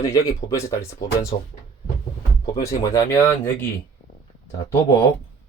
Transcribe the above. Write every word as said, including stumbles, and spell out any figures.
여기 부변속 달렸어. 부변속. 부변속이 뭐냐면 여기 자, 도복.